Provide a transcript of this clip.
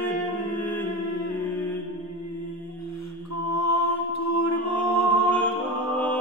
Conturbata.